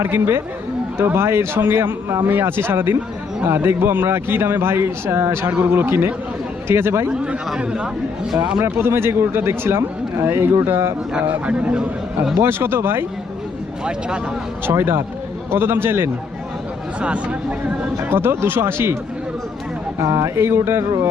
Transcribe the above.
কিনবে। তো ভাইয়ের সঙ্গে আমি আছি সারাদিন, দেখবো আমরা কি দামে ভাই ষাঁড় গরুগুলো কিনে। ঠিক আছে ভাই, আমরা প্রথমে যে গরুটা দেখছিলাম, এই গরুটা বয়স কত ভাই? 6 দাঁত। কত দাম চাইলেন? কত? 280। এই গরুটার।